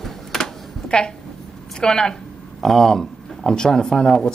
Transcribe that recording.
Okay. What's going on? I'm trying to find out what's